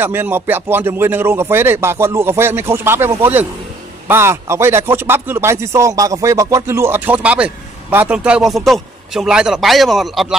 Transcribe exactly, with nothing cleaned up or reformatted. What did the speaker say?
អត់មានមកពាក់ព័ន្ធជាមួយនឹងរោងកាហ្វេទេបាទគាត់លក់កាហ្វេអត់មានខុសច្បាប់ទេបងប្អូនយើងបាទអ្វីដែលខុសច្បាប់គឺល្បែងស៊ីសងបាទកាហ្វេរបស់គាត់គឺលក់អត់ខុសច្បាប់ទេបាទត្រឹមត្រូវបងសុំទោសខ្ញុំឡាយតែល្បែងបងអត់។